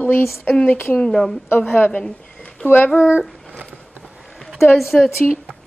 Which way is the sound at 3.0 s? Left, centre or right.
Centre.